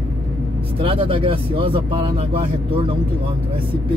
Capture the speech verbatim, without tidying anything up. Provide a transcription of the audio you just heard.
Estrada da Graciosa, Paranaguá, retorno a um quilômetro. S P.